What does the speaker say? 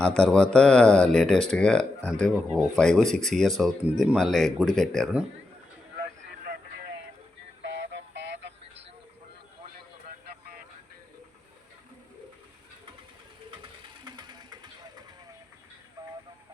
ఆ తర్వాత లేటెస్ట్గా అంటే ఒక 5-6 ఇయర్స్ అవుతుంది మళ్ళీ గుడి కట్టారు.